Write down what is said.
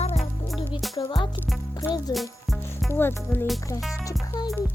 Зараз я буду відкривати призи. От вони якраз чекають.